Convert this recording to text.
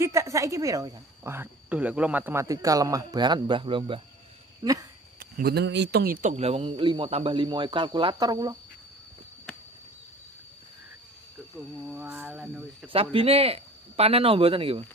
Kita saiki piro wis? Waduh, lek kula matematika lemah banget, Mbah, kula, Mbah. Mboten hitung-hitung lah, wong 5 tambah 5 kalkulator kula. Kok wis. Sabine panen apa mboten iki, Mbah?